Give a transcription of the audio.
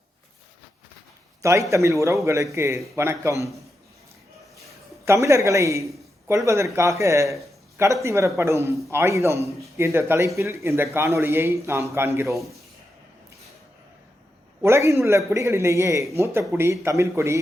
தாய் தமிழ் உறவுகளுக்கு வணக்கம். தமிழர்களை கொல்வதற்காக கடத்தி வரப்படும் ஆயுதம் என்ற தலைப்பில் இந்த காணொளியை நாம் காண்கிறோம். உலகில் உள்ள குடிகளிலேயே மூத்த குடி தமிழ் கொடி.